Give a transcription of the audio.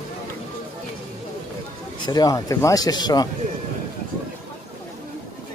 Серега, ти бачиш, що?